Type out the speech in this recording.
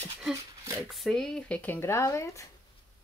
Let's see if I can grab it.